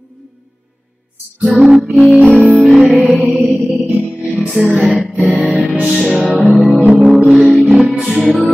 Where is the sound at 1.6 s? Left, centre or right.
Centre.